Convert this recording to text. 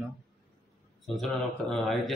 Sonsona Ayodhya.